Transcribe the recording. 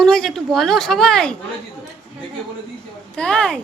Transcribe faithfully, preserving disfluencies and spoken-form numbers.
হয়েছে একটু বলো সবাই। তাই।